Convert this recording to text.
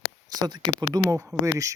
Все-таки подумав, вирішив.